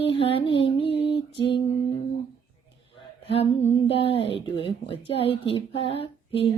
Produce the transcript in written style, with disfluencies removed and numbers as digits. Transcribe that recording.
หาริย์ให้มีจริง ทำได้ด้วยหัวใจที่พักพิง